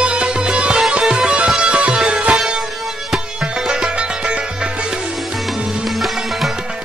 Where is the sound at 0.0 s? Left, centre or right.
Right.